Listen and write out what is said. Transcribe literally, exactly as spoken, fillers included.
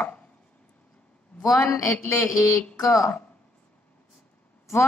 One એટલે એક.